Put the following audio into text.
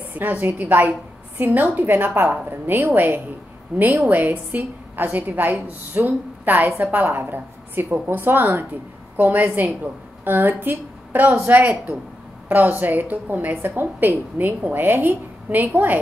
A gente vai, se não tiver na palavra nem o R, nem o S, a gente vai juntar essa palavra, se for consoante. Como exemplo, anteprojeto. Projeto começa com P, nem com R, nem com S.